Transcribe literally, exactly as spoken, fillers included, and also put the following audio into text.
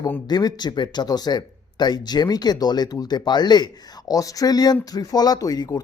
এবং দিমিত্রি পেট্রাতোসের। তাই জেমিকে দলে তুলতে পারলে অস্ট্রেলিয়ান ত্রিফলা তৈরি করতে।